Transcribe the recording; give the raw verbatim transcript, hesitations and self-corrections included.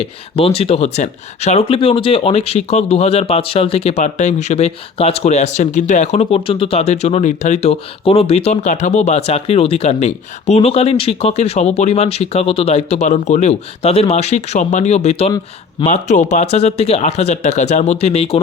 বঞ্চিত হচ্ছেন। স্মারকলিপি অনুযায়ী অনেক শিক্ষক দু হাজার পাঁচ সাল থেকে পার্ট টাইম হিসেবে কাজ করে আসছেন, কিন্তু এখনও পর্যন্ত তাদের জন্য নির্ধারিত কোনো বেতন কাঠামো বা চাকরির অধিকার নেই। পূর্ণকালীন শিক্ষকের সমপরিমাণ শিক্ষাগত দায়িত্ব পালন করলেও তাদের মাসিক সম্মানীয় বেতন মাত্র পাঁচ হাজার থেকে আট হাজার টাকা, যার মধ্যে নেই কোনো।